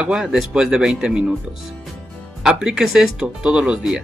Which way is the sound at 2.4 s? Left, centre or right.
Centre.